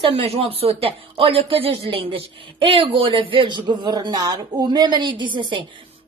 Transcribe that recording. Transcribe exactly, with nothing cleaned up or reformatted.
Mas uma pessoa tem, olha, coisas lindas. Eu agora vê-los governar, o meu marido disse assim: